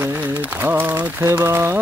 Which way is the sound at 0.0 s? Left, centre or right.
Right.